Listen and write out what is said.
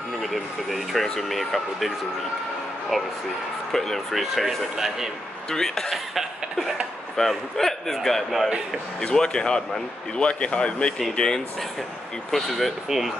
With him today, he trains with me a couple of days a week. Obviously, putting him through his paces. Like him. Fam, this guy, no, he's working hard, man. He's working hard, he's making gains. He pushes it, the form's